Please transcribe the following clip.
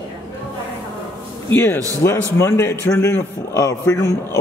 Yes, last Monday I turned in a Freedom